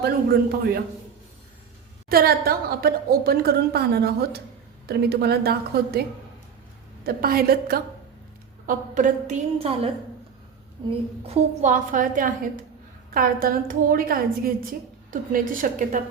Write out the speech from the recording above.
आपण उघडून पाहूया. तर आता आपण ओपन करून पाहणार आहोत. तर मी तुम्हाला दाखवते. तर पाहिलं का, अप्रतिम झालं आणि खूप वाफाळते आहेत. काढताना थोडी काळजी घ्यायची, तुटण्याची शक्यता.